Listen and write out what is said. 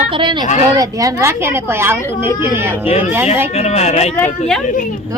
કરે ને જોવે, ધ્યાન રાખે ને કોઈ આવતું નથી ને એમ. ધ્યાન રાખી. કરવા રાખ્યો તો.